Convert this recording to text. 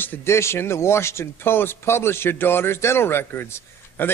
Edition, the Washington Post published your daughter's dental records.